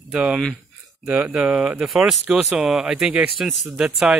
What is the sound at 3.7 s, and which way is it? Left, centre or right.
Speech, centre.